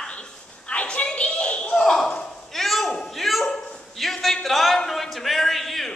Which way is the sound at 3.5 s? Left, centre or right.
Centre.